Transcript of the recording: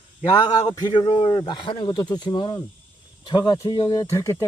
약하고 비료를 하는 것도 좋지만은 저같이 여기 들깨.